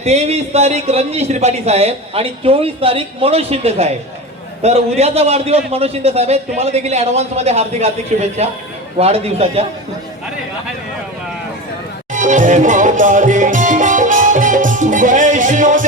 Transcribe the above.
23 तारीख रणजित त्रिपाठी साहेब आणि 24 तारीख मनोज शिंदे साहेब. तर उद्याचा वाढदिवस मनोज शिंदे साहेब आहे. तुम्हाला देखील ॲडव्हान्स मध्ये हार्दिक हार्दिक शुभेच्छा वाढदिवसाच्या. जय माता दी वैष्णो.